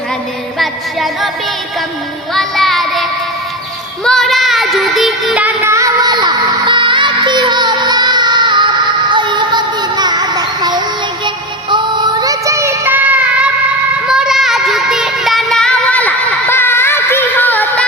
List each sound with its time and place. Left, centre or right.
0.6 s child singing: centre
2.3 s child singing: centre